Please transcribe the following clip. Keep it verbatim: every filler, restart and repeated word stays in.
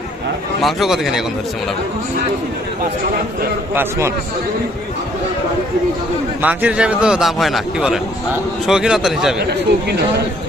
মাংস কতখানি এখন ধরছে মোটামুটি? পাঁচ মন। মাংসের হিসাবে তো দাম হয় না, কি বলেন? শৌখিনতার হিসাবে।